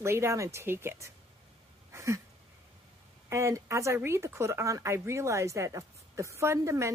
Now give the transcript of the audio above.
Lay down and take it. And as I read the Quran, I realize that the fundamental